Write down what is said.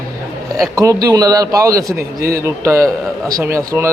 এখন অবধি ওনারা আর পাওয়া গেছে নি যে লোকটা আসামি আসলো ওনার?